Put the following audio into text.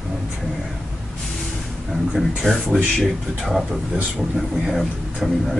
Okay. I'm going to carefully shape the top of this one that we have coming right